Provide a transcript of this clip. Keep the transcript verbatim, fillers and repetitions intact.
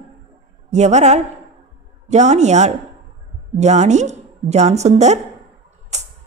எவரால்? ஜானியால். Johnny? John Sundar?